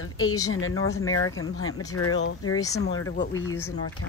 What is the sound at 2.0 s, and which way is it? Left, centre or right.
Speech, left.